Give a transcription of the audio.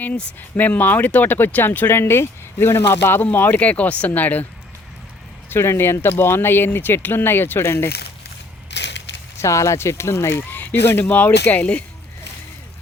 Friends, మేము మామిడి తోటకు వచ్చాం చూడండి. ఇదిగోండి మా బాబు మామిడికాయ కోస్తున్నాడు చూడండి. ఎంత బాగున్నాయి, ఎన్ని చెట్లు ఉన్నాయో చూడండి, చాలా చెట్లు ఉన్నాయి. ఇదిగోండి మామిడికాయలు.